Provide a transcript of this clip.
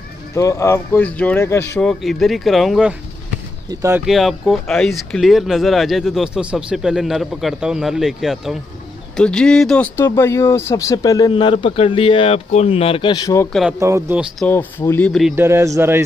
तो आपको इस जोड़े का शौक़ इधर ही कराऊंगा ताकि आपको आइज़ क्लियर नज़र आ जाए। तो दोस्तों सबसे पहले नर पकड़ता हूँ, नर लेके आता हूँ। तो जी दोस्तों भाइयों, सबसे पहले नर पकड़ लिया है, आपको नर का शौक कराता हूँ। दोस्तों फुली ब्रीडर है, ज़रा।